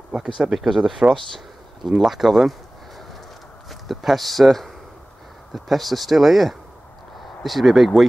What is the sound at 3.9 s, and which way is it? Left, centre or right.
Speech, centre.